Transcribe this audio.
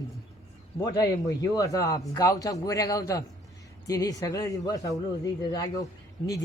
मोठा हे होता गावचा, गोऱ्या गावचा, तिने सगळं बसवलं होतं इथं जागेवर निधी.